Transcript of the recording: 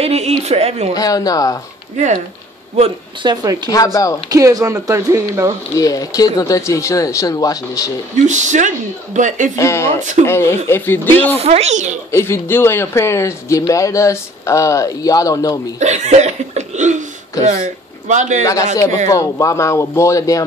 Rated E for everyone. Hell nah. Yeah. Well, except for kids. How about kids under 13, though? Yeah, kids under 13 shouldn't be watching this shit. You shouldn't, but if you want to, and if you do, be free. If you do and your parents get mad at us, y'all don't know me. Cause right. My name like I said before, my mom will boil the damn.